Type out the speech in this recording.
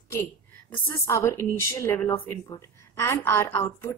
K. This is our initial level of input and our output.